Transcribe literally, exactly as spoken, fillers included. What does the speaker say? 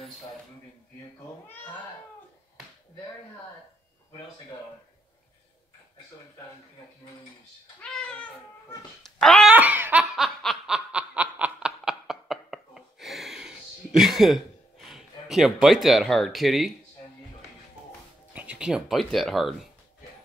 Inside moving vehicle. Hot. Very hot. What else I got on it? I still haven't found anything I can really use. Approach. Can't bite that hard, kitty. San Diego eighty-four. You can't bite that hard.